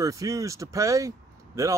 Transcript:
Refuse to pay, then